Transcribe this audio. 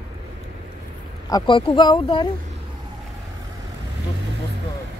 А кой кога е ударил? Автобуска.